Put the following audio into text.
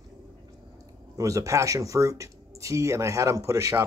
It was a passion fruit tea, and I had them put a shot